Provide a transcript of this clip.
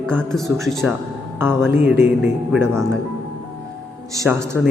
കാത്തു സൂക്ഷിച്ച ആ വലിയ ഇടയന്റെ വിടവാങ്ങൽ. ശാസ്ത്ര.